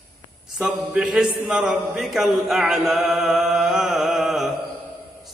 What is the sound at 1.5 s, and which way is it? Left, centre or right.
Chant, centre.